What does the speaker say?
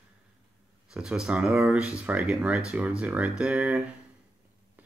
So twist on over, she's probably getting right towards it right there.